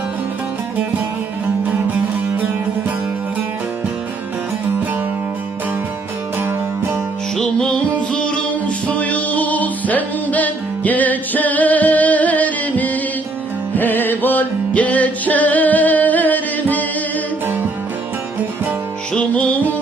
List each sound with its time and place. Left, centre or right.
1.6 s music: right
6.4 s music: right
7.3 s music: centre
8.9 s music: centre
17.4 s music: right
19.3 s music: left